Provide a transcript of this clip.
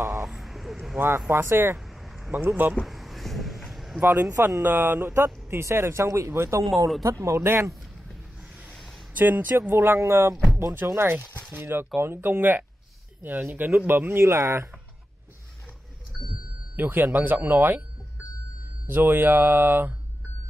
Và khóa xe bằng nút bấm. Vào đến phần nội thất thì xe được trang bị với tông màu nội thất màu đen. Trên chiếc vô lăng 4 chấu này thì có những công nghệ, những cái nút bấm như là điều khiển bằng giọng nói, rồi.